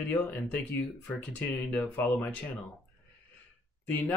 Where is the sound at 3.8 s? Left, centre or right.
Left.